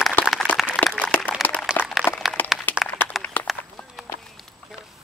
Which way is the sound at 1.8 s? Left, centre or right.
Left.